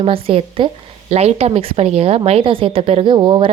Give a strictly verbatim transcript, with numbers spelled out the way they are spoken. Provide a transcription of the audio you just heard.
சேர்த்து லைட்டாக மிக்ஸ் பண்ணிக்கோங்க. மைதா சேர்த்த பிறகு ஓவராக.